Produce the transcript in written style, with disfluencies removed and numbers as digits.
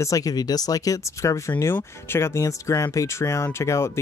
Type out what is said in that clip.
Dislike if you dislike it. Subscribe if you're new. Check out the Instagram, Patreon. Check out the